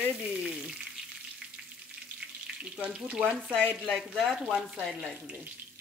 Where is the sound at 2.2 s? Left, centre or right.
Centre.